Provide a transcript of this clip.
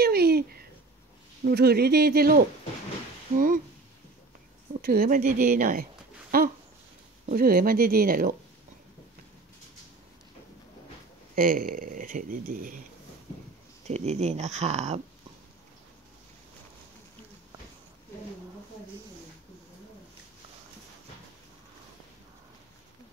หนูถือดีๆสิลูก หืม หนูถือให้มันดีๆหน่อย เอ้า หนูถือให้มันดีๆหน่อยลูก เออถือดีๆ ถือดีๆนะครับ